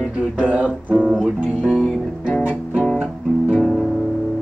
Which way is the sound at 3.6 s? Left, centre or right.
Centre.